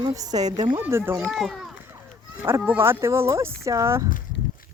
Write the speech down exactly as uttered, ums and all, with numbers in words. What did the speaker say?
Ну все, йдемо додому. Фарбувати волосся.